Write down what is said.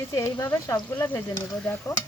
এইভাবে সবগুলো ভেজে নেব। দেখো।